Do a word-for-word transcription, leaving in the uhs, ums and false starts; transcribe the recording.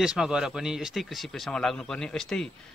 देशमा गएर पनि यस्तै कृषि पेसामा लाग्नुपर्ने, यस्तै।